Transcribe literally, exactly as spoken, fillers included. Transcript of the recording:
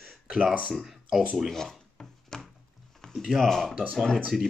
Klaassen, auch Solinger. Und ja, das waren jetzt hier die